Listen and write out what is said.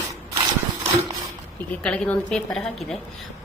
ಹೀಗೆ ಕೆಳಗಿನ ಒಂದು ಪೇಪರ್ ಹಾಕಿದೆ.